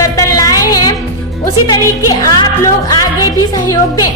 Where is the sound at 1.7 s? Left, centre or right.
Centre.